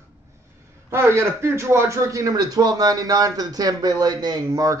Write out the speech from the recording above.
All right, we got a Future Watch rookie number to 1299 for the Tampa Bay Lightning, Mark